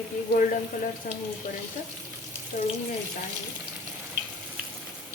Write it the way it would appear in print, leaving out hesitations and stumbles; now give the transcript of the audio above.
की गोल्डन कलरचा होईपर्यंत तळून घ्यायचा आहे.